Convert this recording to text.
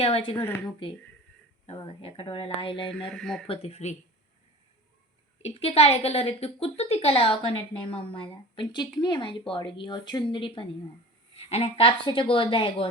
देवाची घडवणूक आहे. हे बघा, एका डोळ्याला आयलायनर मोफत आहे, फ्री. इतके काळे कलर आहेत की कुठं ती कला कनेक्ट नाही मम्माला. पण चिकनी आहे माझी पॉडगी हो, चुंदडी पण आहे हो. आणि कापसाच्या गोदा आहे.